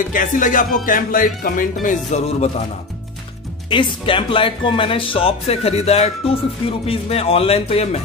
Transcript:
कैसी लगी आपको camp light, comment में जरूर बताना। इस कैंप लाइट को मैंने शॉप से खरीदा है 250 रुपीज में। ऑनलाइन तो ये।